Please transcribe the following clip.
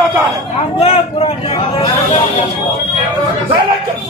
जाता है।